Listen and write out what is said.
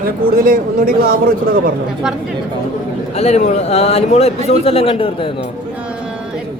കൂടുതൽ ഒന്നുകൂടി ഗ്ലാമർ വെച്ചതൊക്കെ പറഞ്ഞു. പറഞ്ഞിട്ടുണ്ട്. അല്ല, അനുമോൾ എപ്പിസോഡ്സ് എല്ലാം കണ്ടു തീർത്തായിരുന്നോ?